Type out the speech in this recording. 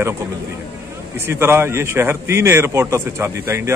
को मिलती है। इसी तरह ये शहर 3 एयरपोर्टों से चांदित है। इंडिया।